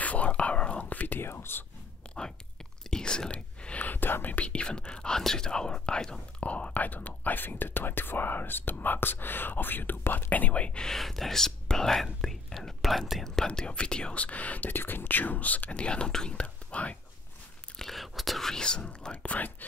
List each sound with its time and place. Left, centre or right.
0.0 s whispering: left
1.3 s whispering: left
2.0 s whispering: centre
3.8 s whispering: left
4.5 s whispering: centre
6.4 s speech: left
13.5 s speech: centre
17.7 s whispering: centre; by 19.5 s left